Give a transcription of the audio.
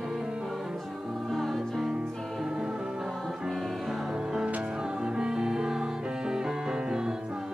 Fanciulla gentile, al mio cantare, al mio cantare.